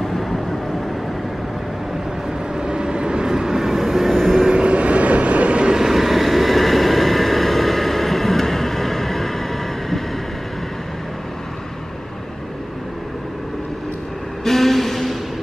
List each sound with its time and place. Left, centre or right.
0.1 s vehicle: centre
2.5 s vehicle: right
3.3 s vehicle: centre
4.6 s vehicle: right
5.8 s vehicle: centre
14.4 s a sound: centre